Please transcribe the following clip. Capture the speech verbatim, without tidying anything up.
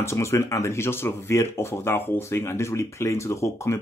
Thomas Wayne, and then he just sort of veered off of that whole thing and didn't really play into the whole comic.